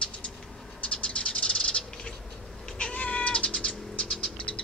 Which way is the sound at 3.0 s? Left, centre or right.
Left.